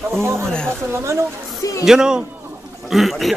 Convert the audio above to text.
Hola. Yo no.